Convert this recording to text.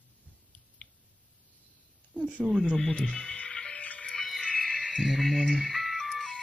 Ну, все вроде работает. Нормально.